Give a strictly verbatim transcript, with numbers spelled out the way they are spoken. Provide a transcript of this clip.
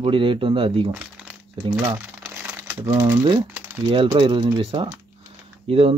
பொடி ரேட்டு வந்து அதிகம், சரிங்களா? இப்போ வந்து ஏழு ரூபா இருபத்தஞ்சி பைசா. இதை வந்து.